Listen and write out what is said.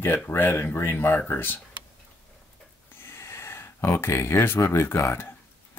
Get red and green markers. Okay, here's what we've got.